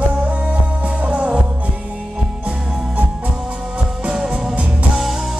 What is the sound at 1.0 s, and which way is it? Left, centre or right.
Music, right.